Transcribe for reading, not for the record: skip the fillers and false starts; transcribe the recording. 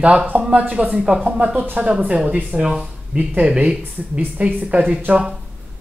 컴마 찍었으니까 컴마 또 찾아보세요. 어디 있어요? 밑에 makes, mistakes까지 있죠?